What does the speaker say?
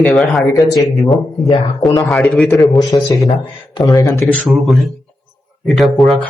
এবার হাঁড়িটা চেক দিব যে কোনো হাঁড়ির ভিতরে বসে আছে কিনা। তো আমরা এখান থেকে শুরু করি। এটা পুরা।